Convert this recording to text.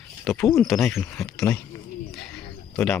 ตัวพูนตัวไหนพุ่นครับตัวไหน ตัวดำ